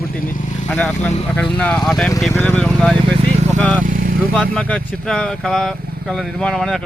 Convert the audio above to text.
పుట్టింది అంటే అట్లా అక్కడ ఉన్న ఆ టైంకి అవైలబుల్ ఉందా అని చెప్పేసి ఒక రూపాత్మక చిత్రకళ నిర్మాణం అనేది అక్కడ.